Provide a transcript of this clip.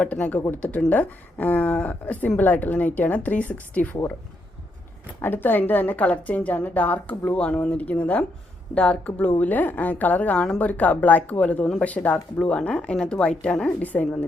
ബട്ടണൊക്കെ കൊടുത്തിട്ടുണ്ട്. സിമ്പിളായിട്ടുള്ള നൈറ്റിയാണ്. 364. അടുത്ത അതിന്റെ തന്നെ കളർ ചേഞ്ചാണ്. ഡാർക്ക് ബ്ലൂ ആണ് വന്നിരിക്കുന്നത്. ഡാർക്ക് ബ്ലൂവിൽ കളർ കാണുമ്പോൾ ഒരു ബ്ലാക്ക് പോലെ തോന്നും, പക്ഷേ ഡാർക്ക് ബ്ലൂ ആണ്. അതിനകത്ത് വൈറ്റാണ് ഡിസൈൻ വന്നിരിക്കുന്നത്.